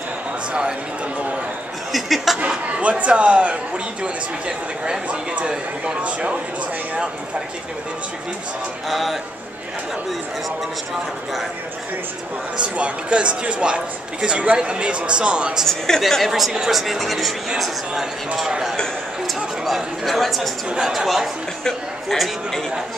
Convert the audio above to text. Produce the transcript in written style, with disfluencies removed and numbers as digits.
Sorry, meet the Lord. What are you doing this weekend for the Grammys? You going to the show? You're just hanging out and kind of kicking it with industry peeps? I'm not really an industry kind of guy, to be honest. Yes, you are, because here's why. Because you write amazing songs that every single person in the industry uses. You're not an industry guy. What are you talking about? You've been writing songs since you were what, 12? 14? 8.